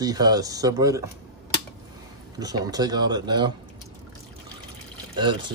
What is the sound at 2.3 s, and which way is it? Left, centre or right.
Speech, centre.